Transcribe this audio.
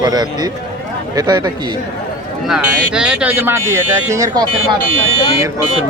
করে আর কি। এটা এটা কি? না, এটা এটা ওই যে মাদি, এটা কিং এর কসের মাদি। কিং এর কসের।